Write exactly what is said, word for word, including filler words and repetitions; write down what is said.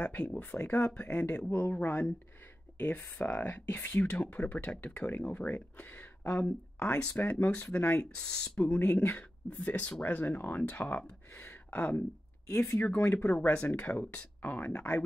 That paint will flake up and it will run if, uh, if you don't put a protective coating over it. Um, I spent most of the night spooning this resin on top. Um, if you're going to put a resin coat on, I would